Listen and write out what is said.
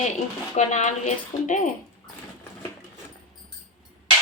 ఇంకొక 4 వేసుకుంటే.